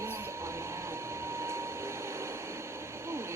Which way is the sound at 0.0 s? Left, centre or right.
Right.